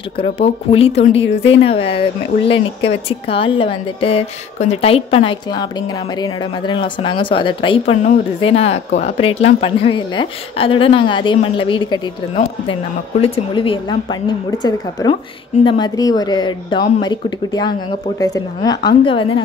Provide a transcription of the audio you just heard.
இருக்கிறப்போ குழி தோண்டி ருசேனாவை உள்ளே நிற்க வச்சு காலில் வந்துட்டு கொஞ்சம் டைட் பண்ண வைக்கலாம் அப்படிங்கிற மாதிரி என்னோடய மதர் சொன்னாங்க. ஸோ அதை ட்ரை பண்ணோம். ருசேனா கோஆப்ரேட்லாம் பண்ணவே இல்லை. அதோட நாங்கள் அதே மண்ணில் வீடு கட்டிகிட்டு இருந்தோம். தென் நம்ம குளித்து முழுவி எல்லாம் பண்ணி முடித்ததுக்கப்புறம் இந்த மாதிரி ஒரு டாம் மாதிரி குட்டி குட்டியாக அங்கங்கே போட்டு வச்சுருந்தாங்க. அங்கே வந்து நாங்கள்.